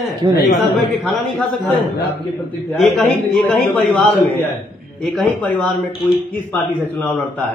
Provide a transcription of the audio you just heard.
क्यों नहीं? एक साथ बैठ के खाना नहीं खा सकते हैं? आपके प्रति प्यार एक ही परिवार में कोई किस पार्टी से चुनाव लड़ता है?